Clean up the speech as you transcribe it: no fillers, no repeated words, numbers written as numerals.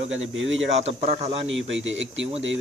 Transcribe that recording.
کہندے بیوی جیہڑا تاں پراٹھا لانی پئی تے اک تیوں دے۔